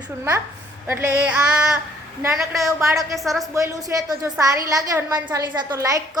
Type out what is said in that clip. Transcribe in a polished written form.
એટલે આ નાનકડા એવું બાળકે સરસ બોલ્યું છે. તો જો સારી લાગે હનુમાન ચાલીસા તો લાઈક.